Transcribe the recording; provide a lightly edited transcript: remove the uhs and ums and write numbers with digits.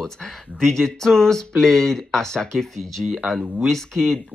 DJ Tunez played Asake Fiji and Wizkid.